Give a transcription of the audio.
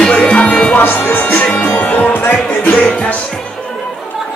Way I can watch this chick move all night and day as she.